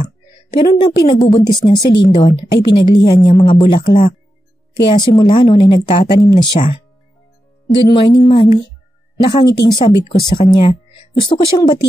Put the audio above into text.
Pero nang pinagbubuntis niya si Lindon ay pinaglihan niya mga bulaklak. Kaya simula noon ay nagtatanim na siya. Good morning, Mommy. Nakangiting sabit ko sa kanya. Gusto ko siyang batiin.